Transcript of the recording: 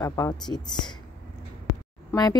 About it. My.